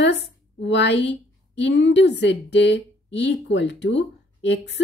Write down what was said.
Plus y into z equal to x.